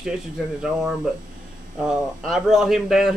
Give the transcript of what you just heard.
Stitches in his arm, but I brought him down.